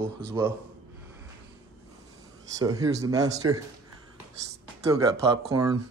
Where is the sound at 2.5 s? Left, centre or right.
Centre.